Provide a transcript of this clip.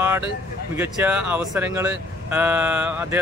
ഒരുപാട് മികച്ച അവസരങ്ങൾ അദ്ദേഹം.